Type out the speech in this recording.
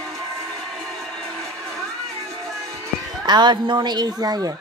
I have no idea.